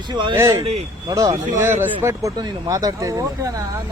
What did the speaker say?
ಏಯ್, ನೋಡು, ನಿನಗೆ ರೆಸ್ಪೆಕ್ಟ್ ಕೊಟ್ಟು ನೀನು ಮಾತಾಡ್ತಾ ಇದ್ದೀನಿ.